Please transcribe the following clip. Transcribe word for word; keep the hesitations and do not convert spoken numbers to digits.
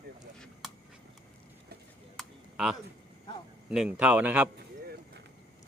อ่ะ หนึ่งเท่านะครับ